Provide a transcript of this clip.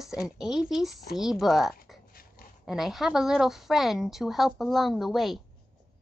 An ABC book. And I have a little friend to help along the way.